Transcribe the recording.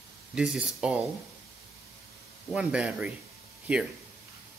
This is all one battery here.